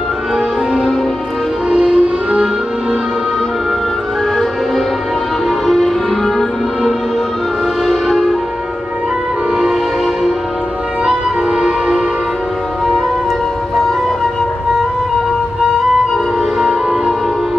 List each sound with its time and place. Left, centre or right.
1.7 s music: centre
5.7 s music: centre
7.8 s music: centre